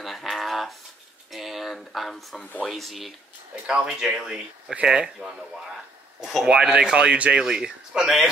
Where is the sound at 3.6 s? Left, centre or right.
Centre.